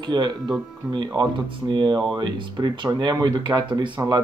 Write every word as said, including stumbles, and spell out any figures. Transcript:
Dok mi otac nije ovaj, ispričao njemu i dok eto nisam.